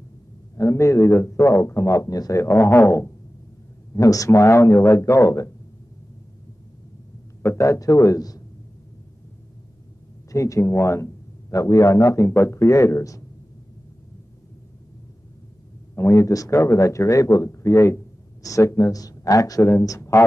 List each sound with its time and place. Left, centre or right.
0.6 s speech: left
2.4 s speech: left
3.9 s speech: left
7.4 s a man's voice: left
10.3 s speech: left
15.9 s speech: left